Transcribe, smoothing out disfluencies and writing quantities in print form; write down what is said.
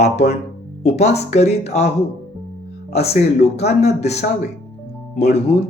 आपण उपास करीत आहो असे लोकांना दिसावे म्हणून.